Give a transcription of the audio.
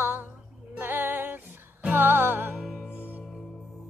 Farmer's heart.